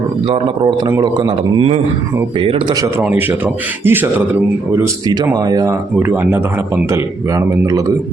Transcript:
ധാരണ പ്രവർത്തനങ്ങളൊക്കെ നടന്ന് പേരെടുത്ത ക്ഷേത്രമാണ് ഈ ക്ഷേത്രം. ഈ ക്ഷേത്രത്തിലും ഒരു സ്ഥിരമായ ഒരു അന്നദാന പന്തൽ വേണമെന്നുള്ളത്.